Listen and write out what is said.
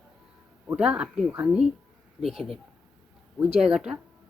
ওটা আপনি ওখানেই রেখে দেবেন, ওই জায়গাটা।